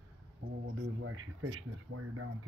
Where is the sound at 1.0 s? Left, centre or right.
Right.